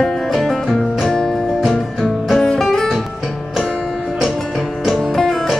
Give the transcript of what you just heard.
(no speech)